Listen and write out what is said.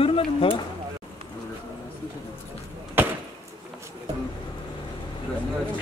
Görmedim. Ha?